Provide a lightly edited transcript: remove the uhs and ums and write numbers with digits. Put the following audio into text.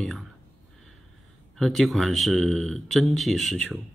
一样的。它的底款是真迹石球。